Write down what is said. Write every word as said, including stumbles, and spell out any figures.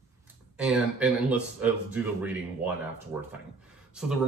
And, and, and let's, uh, do the reading one afterward thing. So the